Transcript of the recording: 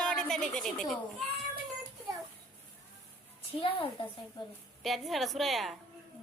ছিড়া ফেলতাছে একবারে। টিয়া দিছে সুরাইয়া।